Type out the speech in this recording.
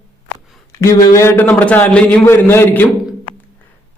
Give away ആയിട്ട് നമ്മുടെ ചാനലിൽ ഇനിയും വരുന്നതായിരിക്കും.